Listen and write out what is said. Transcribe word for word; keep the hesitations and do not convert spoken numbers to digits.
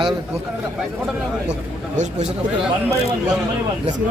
One by one, one by one.